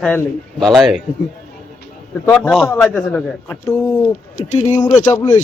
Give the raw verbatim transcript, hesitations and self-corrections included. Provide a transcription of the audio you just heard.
খাইলি। বালাই। তোরটা তো লাইতেছে লোকে। একটু একটু নিমুড়ে চাপলে।